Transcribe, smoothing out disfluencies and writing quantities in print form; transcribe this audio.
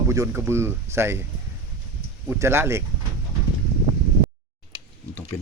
ภาพยนตร์กระบือใส่ อุจจาระเหล็ก มันต้องเป็น